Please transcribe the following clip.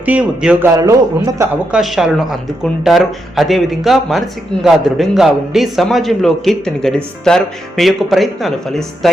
వృత్తి ఉద్యోగాలలో ఉన్నత అవకాశాలను అందుకుంటారు. అదేవిధంగా మానసికంగా దృఢంగా ఉండి సమాజంలో కీర్తిని గడిస్తారు. మీ యొక్క ప్రయత్నాలు ఫలిస్తాయి.